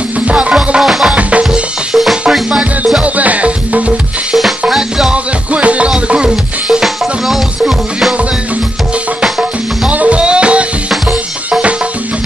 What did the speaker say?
Pop, welcome home, Mike. Big Mike and Toby. Hot Dog and Quentin and all the crew. Some of the old school, you know what I'm saying? All aboard!